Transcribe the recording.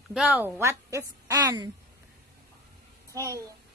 Go. What is N? K.